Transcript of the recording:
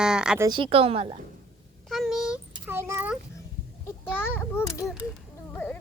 आता शिकव मला. थांब, मी हाय ना मग इथं बुक.